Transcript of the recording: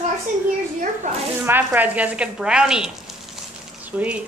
Carson, here's your prize. This is my prize, guys. I got a brownie. Sweet.